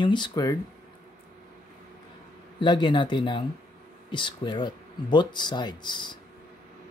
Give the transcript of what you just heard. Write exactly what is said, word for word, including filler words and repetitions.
Yung squared, lagyan natin ng square root, both sides.